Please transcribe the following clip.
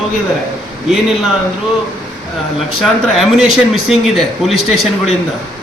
ಹೋಗಿದ್ದಾರೆ. ಏನಿಲ್ಲ ಅಂದರೂ ಲಕ್ಷಾಂತರ ಆಮ್ಯುನೇಷನ್ ಮಿಸ್ಸಿಂಗ್ ಇದೆ ಪೊಲೀಸ್ ಸ್ಟೇಷನ್ಗಳಿಂದ.